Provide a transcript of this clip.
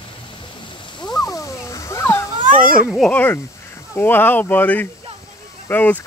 Ooh. All in one. Wow, buddy. That was